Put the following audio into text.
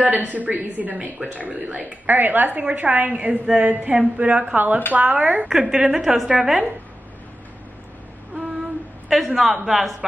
Good and super easy to make, which I really like. All right, last thing we're trying is the tempura cauliflower. Cooked it in the toaster oven. It's not that